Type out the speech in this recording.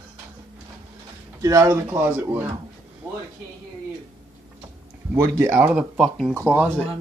Get out of the closet, Wood. No. Wood, I can't hear you. Wood, get out of the fucking closet.